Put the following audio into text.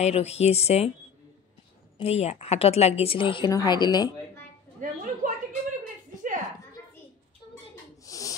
ৰখি আছে। সেয়া হাতত লাগিছিল, সেইখিনিও খাই দিলে।